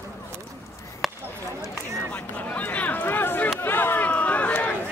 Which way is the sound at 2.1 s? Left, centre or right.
Left.